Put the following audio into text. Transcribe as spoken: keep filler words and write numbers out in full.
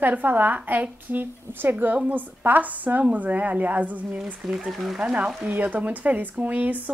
Quero falar é que chegamos, passamos, né, aliás, dos mil inscritos aqui no canal, e eu tô muito feliz com isso.